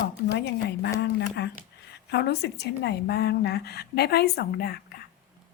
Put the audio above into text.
บอกคุณว่ายังไงบ้างนะคะ เขารู้สึกเช่นไหนบ้างนะ ได้ไพ่สองดาบค่ะ